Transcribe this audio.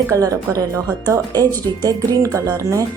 Colour કરેલો હતો એ જ રીતે ગ્રીન કલરને.